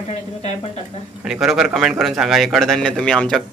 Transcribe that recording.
वाटाणे तुम्ही काय पण टाका. आणि खरोखर कमेंट करून सांगा, हे कडधान्य तुम्ही आमच्या.